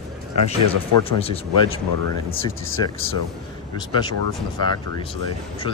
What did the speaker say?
Actually has a 426 wedge motor in it in 66, so it was special order from the factory, so I'm sure.